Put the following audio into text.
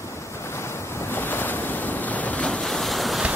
(no speech)